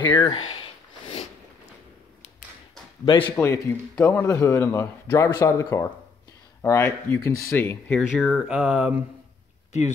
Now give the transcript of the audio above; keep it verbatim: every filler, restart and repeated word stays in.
Here, basically, if you go under the hood on the driver's side of the car, all right, you can see, here's your um, fuse.